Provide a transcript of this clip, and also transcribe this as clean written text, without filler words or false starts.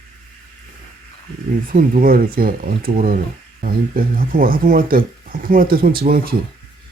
손 누가 이렇게 안쪽으로 하래. 아, 힘 빼서 하품할 때 손 집어넣기.